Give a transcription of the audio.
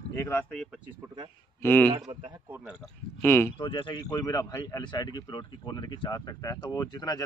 एक रास्ता ये 25 फुट का है, प्लाट बनता है कॉर्नर का। तो जैसे कि कोई मेरा भाई एल साइड की प्लॉट की कॉर्नर की चाहत रखता है तो वो जितना।